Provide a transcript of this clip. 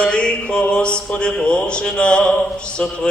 Владико, Господи Боже наш, сотвори.